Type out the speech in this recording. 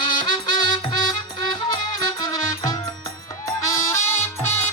(no speech)